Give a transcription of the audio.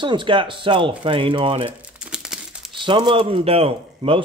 This one's got cellophane on it. Some of them don't. Most